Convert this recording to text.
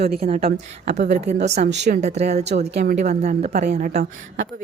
ചോദിക്കുന്നത് കേട്ടോ. അപ്പോൾ ഇവർക്ക് എന്തോ സംശയമുണ്ട് അത്രേ, അത് ചോദിക്കാൻ വേണ്ടി വന്നതാണെന്ന് പറയാൻ കേട്ടോ. അപ്പോൾ.